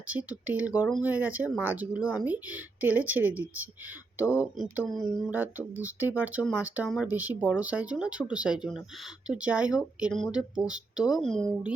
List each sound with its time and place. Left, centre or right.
0.1 s speech: centre